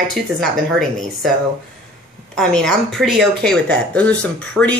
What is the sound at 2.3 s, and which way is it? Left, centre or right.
Speech, centre.